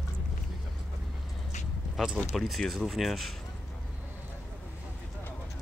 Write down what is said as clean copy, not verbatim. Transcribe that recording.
Patrol policji jest również.